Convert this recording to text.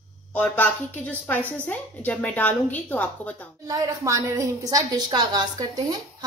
और बाकी के जो स्पाइसेस हैं जब मैं डालूंगी तो आपको बताऊंगी। बिस्मिल्लाहिर्रहमानिर्रहीम के साथ डिश का आगाज करते हैं।